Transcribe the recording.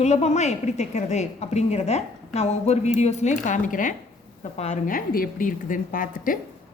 சுலபமாக எப்படி தைக்கிறது அப்படிங்கிறத நான் ஒவ்வொரு வீடியோஸ்லேயும் காமிக்கிறேன். இப்போ பாருங்கள், இது எப்படி இருக்குதுன்னு பார்த்துட்டு.